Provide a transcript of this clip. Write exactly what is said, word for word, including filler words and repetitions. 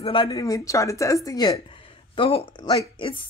And I didn't even try to test it yet. The whole, like, it's